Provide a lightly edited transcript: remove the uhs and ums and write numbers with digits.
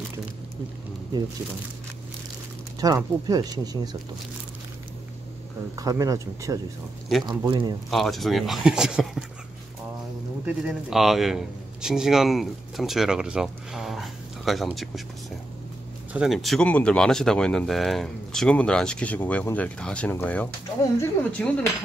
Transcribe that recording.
좀 내역지방 잘 안 뽑혀요. 싱싱해서 또. 그 카메라 좀 치워주세요. 예? 안 보이네요. 아, 죄송해요. 네. 아, 이거 너무 때리되는데. 아, 예. 싱싱한 참치회라 그래서 가까이서 한번 찍고 싶었어요. 사장님, 직원분들 많으시다고 했는데 직원분들 안 시키시고 왜 혼자 이렇게 다 하시는 거예요? 조금 움직이면 직원들은.